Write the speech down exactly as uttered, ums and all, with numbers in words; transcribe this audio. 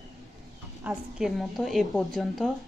আজকের মতো এ পর্যন্ত।